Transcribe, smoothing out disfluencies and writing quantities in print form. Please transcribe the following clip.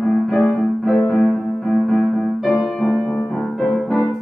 (no speech)